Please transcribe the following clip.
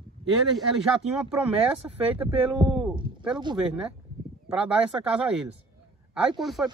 Ele já tinha uma promessa feita pelo governo, né? Para dar essa casa a eles. Aí quando foi